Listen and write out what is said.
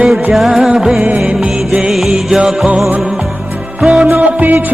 যাবে নিজেই যখন কোনো পিছু।